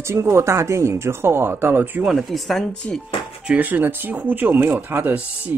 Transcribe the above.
经过大电影之后啊，到了 G1 的第三季，爵士呢几乎就没有他的戏。